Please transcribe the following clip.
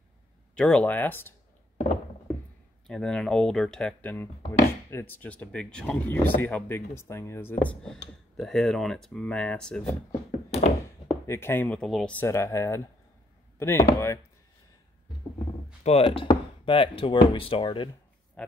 Duralast, and then an older Tekton, which it's just a big chunk. You see how big this thing is. It's the head on it's massive. It came with a little set I had. But anyway, but back to where we started. I